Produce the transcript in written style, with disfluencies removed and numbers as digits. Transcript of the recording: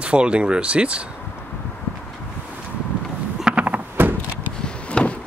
Folding rear seats.